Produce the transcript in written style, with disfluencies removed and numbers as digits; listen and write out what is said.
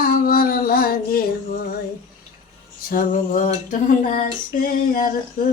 আবার লাগে ভয়, সব ঘটনা শেয়ার।